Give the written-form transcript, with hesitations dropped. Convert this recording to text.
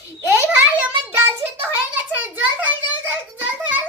এই ভাই, আমার ডাল সেদ্ধ হয়ে গেছে, জল ঢাল, জল ঢাল, জল ঢাল।